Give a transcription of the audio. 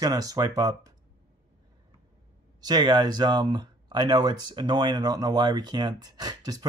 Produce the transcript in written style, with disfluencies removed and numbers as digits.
Gonna swipe up. So yeah, guys, I know it's annoying. I don't know why we can't just put